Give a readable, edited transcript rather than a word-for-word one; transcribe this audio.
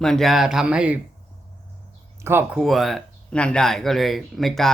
มันจะทำให้ ครอบครัวนั่นได้ก็เลยไม่กล้า